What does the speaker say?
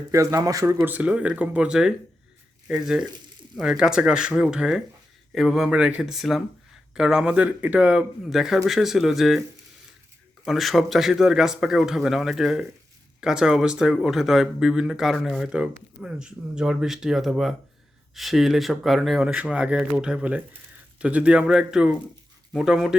পেঁয়াজ নামা শুরু করছিল, এরকম পর্যায়ে এই যে কাঁচা গাছ সহ উঠায় এভাবে আমরা রেখে দিছিলাম। কারণ আমাদের এটা দেখার বিষয় ছিল যে অনেক সব চাষি তো আর গাছ পাকা উঠাবে না, অনেকে কাঁচা অবস্থায় ওঠাতে হয় বিভিন্ন কারণে, হয়তো ঝড় বৃষ্টি অথবা শিল, এসব কারণে অনেক সময় আগে আগে উঠায় ফেলে। তো যদি আমরা একটু মোটামুটি।